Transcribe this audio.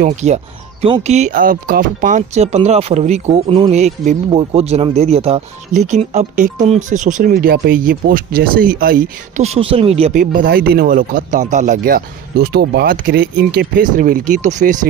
क्यों किया? क्योंकि अब काफ़ी 5-15 फरवरी को उन्होंने एक बेबी बॉय को जन्म दे दिया था, लेकिन अब एकदम से सोशल मीडिया पे ये पोस्ट जैसे ही आई तो सोशल मीडिया पे बधाई देने वालों का तांता लग गया। दोस्तों बात करें इनके फेस रिवील की तो फेस।